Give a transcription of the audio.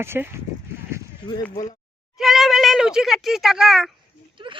আছে। ছেলে পেলে লুচি খাচ্ছিস টাকা। তুমি।